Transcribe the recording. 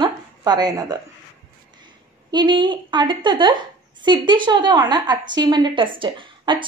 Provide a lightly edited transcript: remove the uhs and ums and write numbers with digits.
പറയുന്നത്. ഇനി അടുത്തത് സിദ്ധിശോധമാണ്, അച്ചീവ്മെന്റ് ടെസ്റ്റ്.